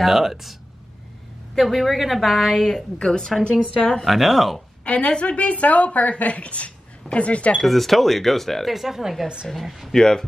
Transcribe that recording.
Nuts. That we were going to buy ghost hunting stuff. I know. And this would be so perfect. Because there's definitely... Because it's totally a ghost attic. There's definitely ghosts in here. You have